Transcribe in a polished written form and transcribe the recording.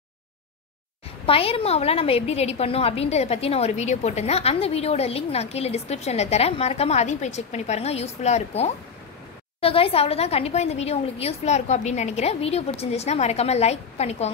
பயறு மாவுலாம் நம்ம எப்படி ரெடி பண்ணோம் அப்படின்றத பற்றி நான் ஒரு வீடியோ போட்டிருந்தேன். அந்த வீடியோட லிங்க் நான் கீழே டிஸ்கிரிப்ஷனில் தரேன். மறக்காமல் அதையும் போய் செக் பண்ணி பாருங்கள், யூஸ்ஃபுல்லாக இருக்கும். ஸோ கைஸ், அவ்வளோதான். கண்டிப்பாக இந்த வீடியோ உங்களுக்கு யூஸ்ஃபுல்லாக இருக்கும் அப்படின்னு நினைக்கிறேன். வீடியோ பிடிச்சிருந்துச்சுன்னா மறக்காமல் லைக் பண்ணிக்கோங்க.